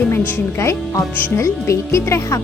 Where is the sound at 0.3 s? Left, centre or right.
Left.